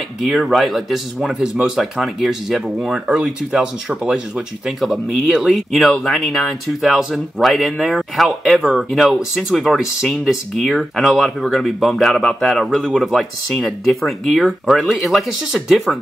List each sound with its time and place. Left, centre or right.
0.2 s speech: centre